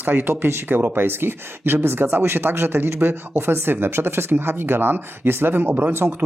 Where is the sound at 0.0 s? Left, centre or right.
Right.